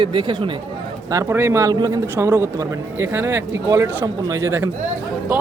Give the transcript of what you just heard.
দেখে শুনে তারপরে এই মালগুলো কিন্তু সংগ্রহ করতে পারবেন। এখানেও একটি কোয়ালিটি সম্পূর্ণ, এই যে দেখেন।